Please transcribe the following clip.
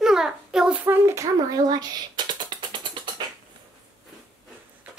No, it was from the camera. It was like.